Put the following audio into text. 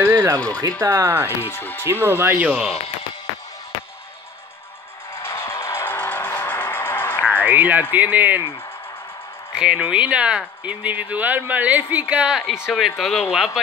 La brujita y su chimo Bayo. Ahí la tienen. Genuina, individual, maléfica y sobre todo guapa.